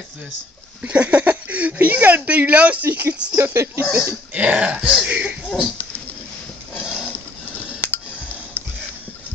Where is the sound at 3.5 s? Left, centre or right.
Right.